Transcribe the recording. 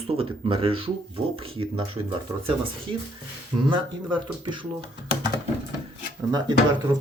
Використовувати мережу в обхід нашого інвертора. Це у нас вхід на інвертор пішло. На інвертор.